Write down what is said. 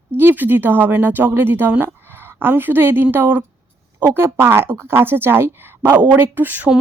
Gift দিতে হবে না, চকলেট দিতে হবে না। আমি শুধু এই দিনটা ওকে কাছে চাই বা ওর একটু সময়।